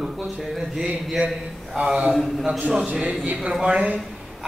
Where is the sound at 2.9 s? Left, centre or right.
Right.